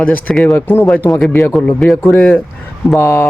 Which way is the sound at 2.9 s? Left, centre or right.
Left.